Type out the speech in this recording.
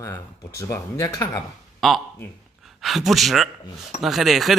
不止吧？你再看看吧。啊，不止，那还得。